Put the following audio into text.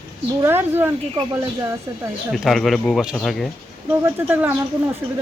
বুড়ার জোয়ান কি কপালে যা আছে তাই থাকবে। যে তার ঘরে বউ বাচ্চা থাকে? বউ বাচ্চা থাকলে আমার কোনো অসুবিধা।